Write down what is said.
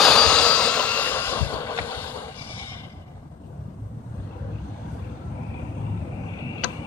(no speech)